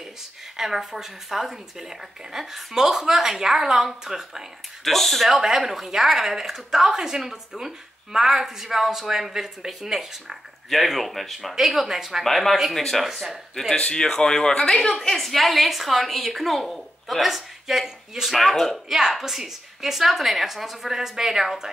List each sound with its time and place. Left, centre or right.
0.6 s speech: centre
4.8 s a woman's voice: centre
5.3 s speech: centre
11.5 s speech: centre
12.2 s a woman's voice: centre
13.7 s a woman's voice: left; by 18.9 s centre
18.9 s speech: centre